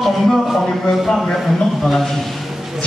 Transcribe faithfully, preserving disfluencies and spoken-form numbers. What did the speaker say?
On meurt, on ne meurt pas, mais on entre dans la vie.